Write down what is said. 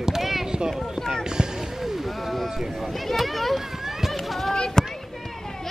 Start off just carrying.